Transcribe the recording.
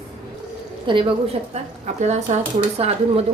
तर हे बघू शकता, आपल्याला असं थोडंसं अधूनमधून.